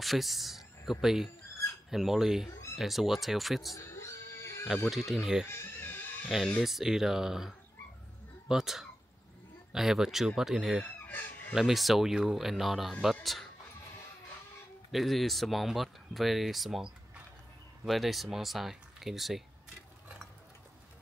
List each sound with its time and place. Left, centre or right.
0.0 s speech: centre
3.7 s music: left
4.8 s speech: centre
5.5 s music: left
6.2 s speech: centre
11.1 s chicken: left
11.5 s speech: centre
14.9 s speech: centre